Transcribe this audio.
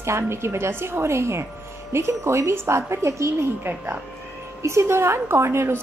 कैमरे की वजह से हो रहे हैं, लेकिन कोई भी इस बात पर यकीन नहीं करता। इसी दौरान कॉर्नर उस